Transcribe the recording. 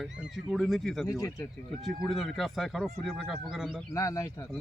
અને ચીકુડી નીચી થતી હોય. નીચે થતી હોય. તો ચીકુડીનો વિકાસ થાય ખરો સૂર્યપ્રકાશ વગર અંદર? ના, નહીં થતો.